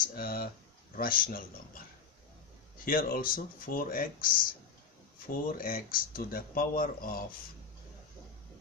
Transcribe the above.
A rational number. Here also 4x to the power of